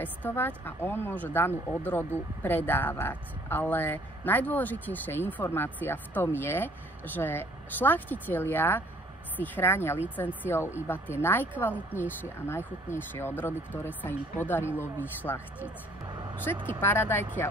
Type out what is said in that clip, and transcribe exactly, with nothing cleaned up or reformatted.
Pestovať a on môže danú odrodu predávať. Ale najdôležitejšia informácia v tom je, že šlachtitelia si chránia licenciou iba tie najkvalitnejšie a najchutnejšie odrody, ktoré sa im podarilo vyšlachtiť. Všetky paradajky a